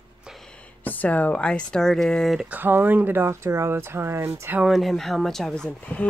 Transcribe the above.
So I started calling the doctor all the time, telling him how much I was in pain.